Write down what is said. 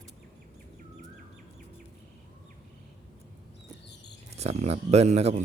สำหรับเบิ้ลนะครับผม